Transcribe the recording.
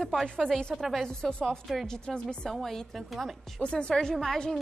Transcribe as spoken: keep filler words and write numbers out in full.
Você pode fazer isso através do seu software de transmissão aí tranquilamente. O sensor de imagem.